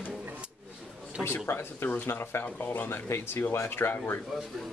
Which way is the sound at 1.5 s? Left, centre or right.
Left.